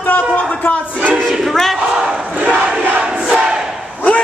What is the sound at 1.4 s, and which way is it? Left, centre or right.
Battle cry, centre.